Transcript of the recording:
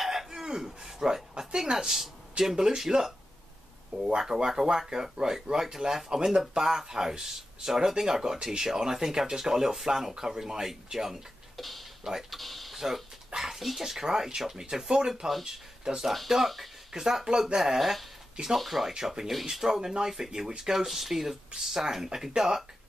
Right, I think that's Jim Belushi, look. Wacka, wacka, wacka. Right, right to left. I'm in the bathhouse, so I don't think I've got a t-shirt on. I think I've just got a little flannel covering my junk. Right, so he just karate chopped me. So forward and punch does that. Duck, because that bloke there, he's not karate chopping you, he's throwing a knife at you, which goes the speed of sound. I can duck.